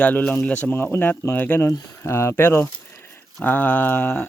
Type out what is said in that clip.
Regalo lang nila sa mga unat, mga ganun. Pero